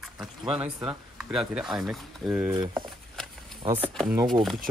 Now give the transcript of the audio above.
Значи това е наистина, приятели, iMac. Аз много обичам.